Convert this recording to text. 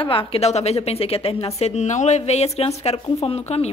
Porque da outra vez eu pensei que ia terminar cedo, não levei e as crianças ficaram com fome no caminho.